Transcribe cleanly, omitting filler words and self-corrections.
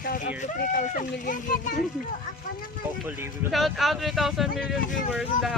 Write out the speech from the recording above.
Shout out to 3,000 million viewers. Hopefully, we will Shout out 3,000 million viewers in the